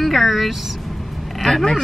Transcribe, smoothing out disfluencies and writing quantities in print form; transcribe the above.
Fingers. I don't